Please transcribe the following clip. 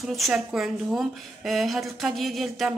تشاركوا عندهم. هاد القضية ديال الدعم.